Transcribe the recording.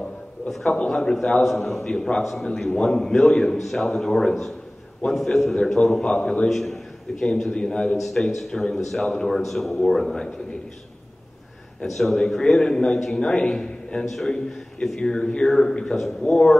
A couple hundred thousand of the approximately 1 million Salvadorans, one-fifth of their total population, that came to the United States during the Salvadoran Civil War in the 1980s. And so they created it in 1990, and so if you're here because of war